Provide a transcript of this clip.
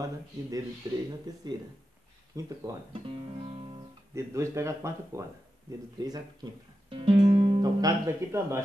E o dedo 3 na terceira, quinta corda. Dedo 2 pega a quarta corda, dedo 3 a quinta. Tocado daqui para baixo.